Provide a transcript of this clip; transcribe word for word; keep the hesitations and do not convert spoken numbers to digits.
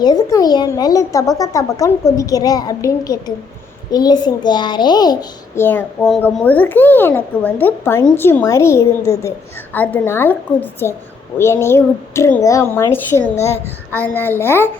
எதுக்கு என் மேலே தபக்க தபக்கான்னு குதிக்கிற அப்படின்னு கேட்டது. இல்லை சிங்கயாரே, என் உங்கள் முதுகு எனக்கு வந்து பஞ்சு மாதிரி இருந்தது, அதனால குதித்தேன். என்னைய விட்டுருங்க, மன்னிச்சிருங்க. அதனால்.